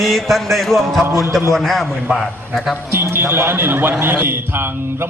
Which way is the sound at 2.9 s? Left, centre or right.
Right.